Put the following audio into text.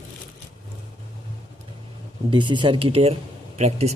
DC সার্কিটের practice.